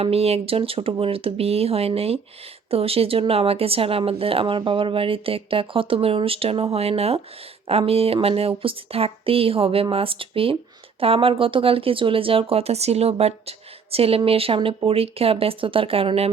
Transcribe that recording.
আমি একজন, ছোট বোনের তো বিয়েই হয় নাই। তো সেজন্য আমাকে ছাড়া আমার বাবার বাড়িতে একটা খতমের অনুষ্ঠানও হয় না। আমি মানে উপস্থিত থাকতেই হবে, মাস্ট বি। তা আমার গতকালকে চলে যাওয়ার কথা ছিল, বাট ছেলে মেয়ের সামনে পরীক্ষা, ব্যস্ততার কারণে আমি।